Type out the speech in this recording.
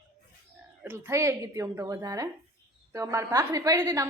એટલે થઈ ગઈ હતી આમ તો વધારે. તો અમારે ભાખરી પડી હતી ને.